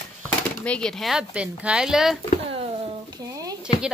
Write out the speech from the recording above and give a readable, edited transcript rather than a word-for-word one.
Make it happen, Kyler. Okay. Take it.